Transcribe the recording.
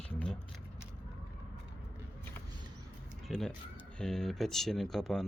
Şimdi şöyle pet şişenin kapağını.